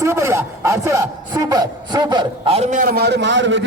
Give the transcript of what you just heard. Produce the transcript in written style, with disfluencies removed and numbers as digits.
சூப்பர்யா Archana, super super. அருமையான மாடு, மாடு வெற்றி.